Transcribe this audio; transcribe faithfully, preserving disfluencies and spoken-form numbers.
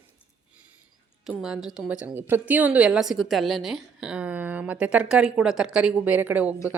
ತುಂಬ ಅಂದರೆ ತುಂಬ ಚೆನ್ನಾಗಿ ಪ್ರತಿಯೊಂದು ಎಲ್ಲ ಸಿಗುತ್ತೆ ಅಲ್ಲೇ. ಮತ್ತು ತರಕಾರಿ ಕೂಡ, ತರಕಾರಿಗೂ ಬೇರೆ ಕಡೆ ಹೋಗ್ಬೇಕು.